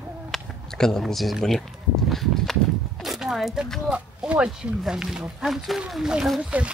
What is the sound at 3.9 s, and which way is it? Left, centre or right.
Speech, centre.